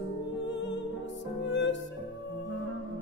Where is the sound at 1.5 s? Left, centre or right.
Left.